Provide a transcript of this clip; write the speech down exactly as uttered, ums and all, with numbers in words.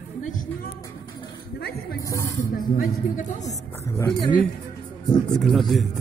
Начнем. Давайте с мальчиков тогда. Мальчики, вы готовы? Sklady, sklady.